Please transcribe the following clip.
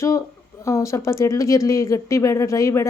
ಸ್ವಲ್ಪ ತೆಳ್ಳಗಿರಲಿ, ಗಟ್ಟಿ ಬೇಡ, ಡ್ರೈ ಬೇಡ.